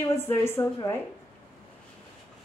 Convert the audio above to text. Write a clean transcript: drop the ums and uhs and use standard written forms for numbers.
What's the result, right?